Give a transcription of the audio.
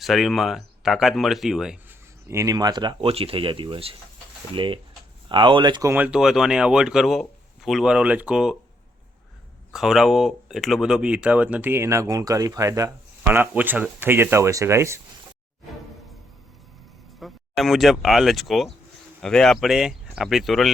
શરીરમાં તાકાત મળતી હોય એની માત્રા ઓછી થઈ જતી હોય છે. એટલે આવો લચકો મળતો હોય તો આને અવોઇડ કરવો. ફૂલવાળો લચકો ખવડાવવો એટલો બધો બી હિતાવહ નથી, એના ગુણકારી ફાયદા ઘણા ઓછા થઈ જતા હોય છે ગાઈસ. મુજબ આ લચકો હવે આપણે આપણી તોરલ.